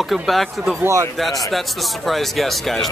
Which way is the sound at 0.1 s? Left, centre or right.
Centre.